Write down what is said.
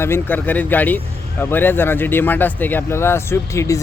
नवीन करकरीत गाडी. बऱ्याच जणांची डिमांड असते की आपल्याला स्विफ्ट ही डिझेल.